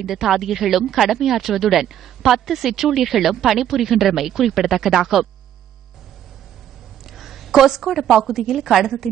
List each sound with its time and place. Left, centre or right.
0.0 s speech: centre
7.2 s a woman's voice: centre